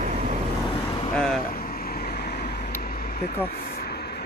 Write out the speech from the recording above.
Pick off.